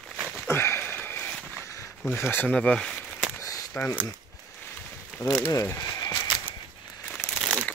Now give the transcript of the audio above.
I wonder if that's another Stanton. I don't know.